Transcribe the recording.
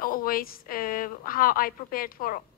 Always how I prepared for.